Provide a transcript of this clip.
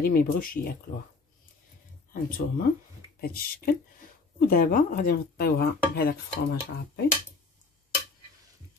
ما يبغوش ياكلوها. هانتوما بهذا الشكل. ودابا غادي نغطيوها بهذاك ال fromage râpé.